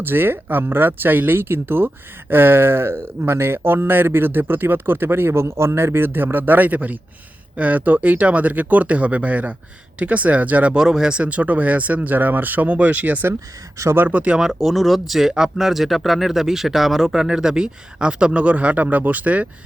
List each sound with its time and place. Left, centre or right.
0.0 s speech: right
10.8 s speech: centre; by 13.2 s right
13.8 s speech: right
14.1 s speech: right
14.3 s speech: centre; by 19.5 s right